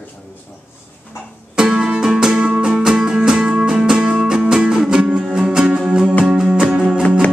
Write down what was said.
(no speech)